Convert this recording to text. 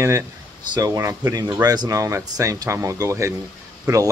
In it. So when I'm putting the resin on at the same time, I'll go ahead and put a